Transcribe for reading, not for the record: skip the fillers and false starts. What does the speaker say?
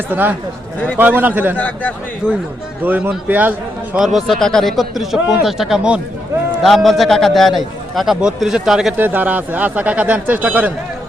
না কয় মন আনছিলেন? 2 মন। 2 মন পেঁয়াজ সর্বোচ্চ কাকার 3150 টাকা মন দাম বলছে, কাকা দেয় নাই। কাকা 32-এর টার্গেটে দাঁড়া আছে। আচ্ছা কাকা দেন, চেষ্টা করেন।